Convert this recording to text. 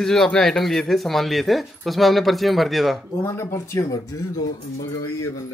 जो आपने आइटम लिए थे, सामान लिए थे, उसमें आपने पर्ची में भर दिया था। वो मैंने पर्ची में भर दी थी दो, मगर ये बंदे।